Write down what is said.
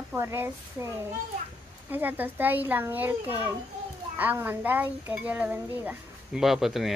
Por esa tostada y la miel que han mandado y que Dios le bendiga. Va, pues, Trinidad.